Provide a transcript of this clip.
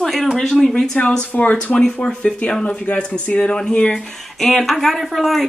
It originally retails for $24.50. I don't know if you guys can see that on here. And I got it for like